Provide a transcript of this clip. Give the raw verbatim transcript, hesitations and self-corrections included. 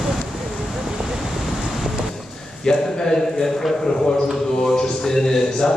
Я тепер, я тепер переходжу до частини.